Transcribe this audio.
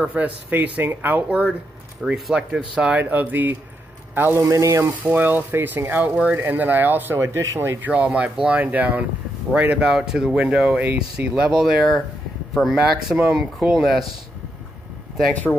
Surface facing outward, the reflective side of the aluminum foil facing outward, and then I also additionally draw my blind down right about to the window AC level there for maximum coolness. Thanks for